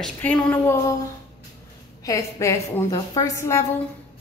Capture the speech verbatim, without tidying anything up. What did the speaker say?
Paint on the wall. Half bath on the first level.